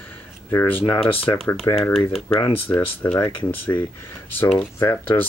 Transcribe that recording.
There is not a separate battery that runs this that I can see. So that does